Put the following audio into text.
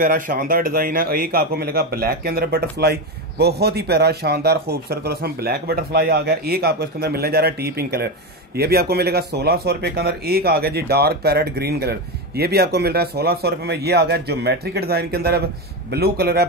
प्यारा शानदार डिजाइन है। एक आपको मिलेगा ब्लैक के अंदर बटरफ्लाई, बहुत ही प्यारा शानदार खूबसूरत और ब्लैक बटरफ्लाई आ गया। एक आपको इसके अंदर मिलने जा रहा है T pink colour, ये भी आपको मिलेगा 1600 रुपए के अंदर। एक आ गया जी dark parrot green colour, ये भी आपको मिल रहा है 1600 रुपए में। ये आ गया ज्योमेट्रिक डिजाइन के अंदर, अब ब्लू कलर है।